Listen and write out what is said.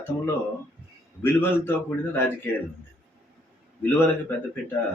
గతంలో విలువలతో కూడిన రాజకీయాలు ఉండేవి. విలువలకు పెద్దపీట.